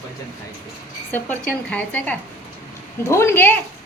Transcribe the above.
सफरचंद खायचं आहे का? धुवून घे.